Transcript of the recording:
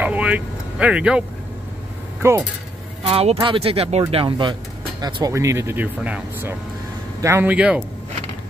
All the way. There you go. Cool. We'll probably take that board down, but that's what we needed to do for now. So down we go.